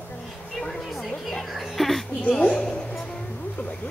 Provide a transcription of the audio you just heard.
He did?